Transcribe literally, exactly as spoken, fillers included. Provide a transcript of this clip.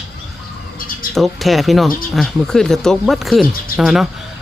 ตกแท้พี่น้องอ่ะเมื่อคืนก็ตกเบิดคืนเนาะเนาะ